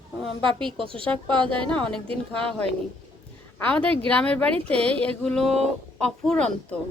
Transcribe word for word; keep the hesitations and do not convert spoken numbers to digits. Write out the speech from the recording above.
বাপি কচু শাক পাওয়া যায় না, অনেক দিন খাওয়া হয়নি। আমাদের গ্রামের বাড়িতে এগুলো অফুরন্ত।